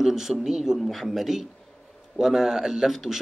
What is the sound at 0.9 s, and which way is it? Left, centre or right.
Speech, centre.